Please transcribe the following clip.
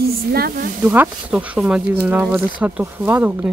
Dieses Lava. Du hattest doch schon mal diesen Lava, das war doch nicht.